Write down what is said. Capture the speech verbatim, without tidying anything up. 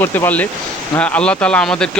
করতে পারলে আল্লাহ তাআলা আমাদেরকে।